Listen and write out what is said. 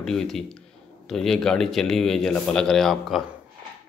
हुई थी। तो ये गाड़ी चली हुई है, अल्लाह भला करे आपका।